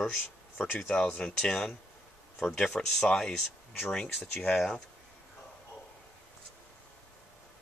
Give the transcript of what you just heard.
For 2010 for different size drinks that you have.